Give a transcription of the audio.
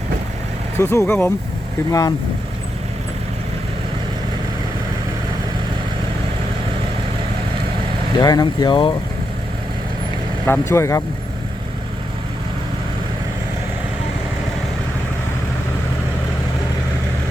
สู้ๆครับผมทีมงาน เดี๋ยวให้น้ำเขียว ดันช่วยครับ